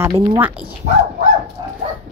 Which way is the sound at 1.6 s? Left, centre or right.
Centre.